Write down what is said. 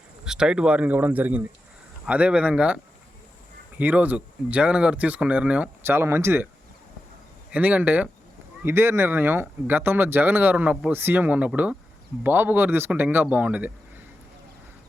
Straight warning ఇవ్వడం జరిగింది. అదేవిధంగా ఈరోజు జగన్ గారు తీసుకున్న నిర్ణయం చాలా మంచిదే. ఎందుకంటే ఇదే నిర్ణయం గతంలో జగన్ గారు ఉన్నప్పుడు, సీఎం ఉన్నప్పుడు బాబు గారు తీసుకుంటే ఇంకా బాగుండేది.